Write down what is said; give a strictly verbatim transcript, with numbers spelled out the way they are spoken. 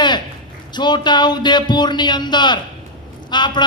છોટા ઉદેપુરની અંદર આપણા.